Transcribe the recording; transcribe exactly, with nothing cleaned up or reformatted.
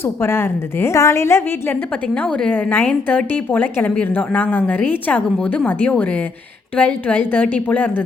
சூப்பராக இருந்தது. காலையில் வீட்டிலேருந்து பார்த்திங்கன்னா ஒரு நைன் தேர்ட்டி போல் கிளம்பியிருந்தோம். நாங்கள் அங்கே ரீச் ஆகும்போது மதியம் ஒரு twelve twelve thirty போல் இருந்தது.